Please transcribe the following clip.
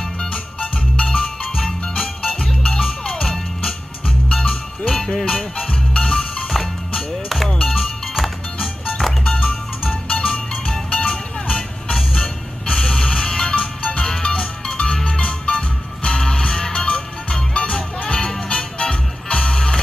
Sehr schön, ne? Sehr fein.